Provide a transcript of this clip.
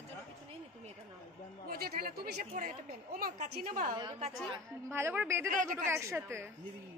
ও যে ঠেলা তুমি সে পরে এটা পেন। ও মা কাছি না বা ওটা কাছি। ভালো করে বেঁধে দাও দুটোকে একসাথে।